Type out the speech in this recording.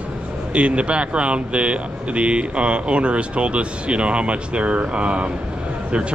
In the background, the owner has told us, you know, how much they're